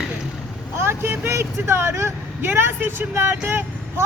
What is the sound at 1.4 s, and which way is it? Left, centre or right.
Vehicle, right.